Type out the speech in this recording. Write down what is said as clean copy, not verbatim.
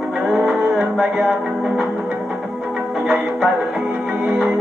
Bilmagan yaypalli.